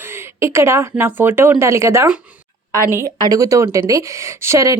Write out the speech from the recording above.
ఇక్కడ నా ఫోటో ఉండాలి కదా అని అడుగుతూ ఉంటుంది శరణ్.